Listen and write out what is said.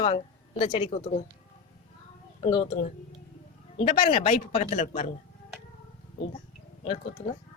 வாங்க, இந்த செடிக்கு ஊற்றுங்க, அங்கே ஊற்றுங்க. இந்த பாருங்க, பைப்பு பக்கத்தில் இருக்கு பாருங்க. இந்த அங்கே ஊற்றுங்க.